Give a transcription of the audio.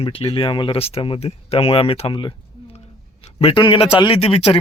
भेटलेली आहे आम्हाला रस्त्यामध्ये, त्यामुळे आम्ही थांबलोय. भेटून गेला, चालली ती बिचारी.